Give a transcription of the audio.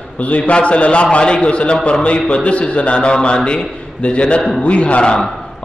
حضور پاک صلی الله علیه وسلم فرمایي په داسې زنانو باندې د جنت بوی حرام.